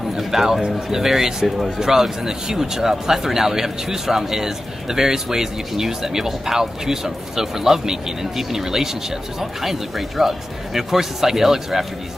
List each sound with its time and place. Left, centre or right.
0.1 s speech: centre
0.6 s speech: centre